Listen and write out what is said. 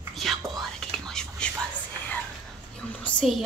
E agora, o que que nós vamos fazer? Eu não sei.